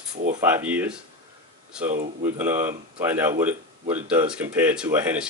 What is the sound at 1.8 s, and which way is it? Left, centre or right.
Speech, right.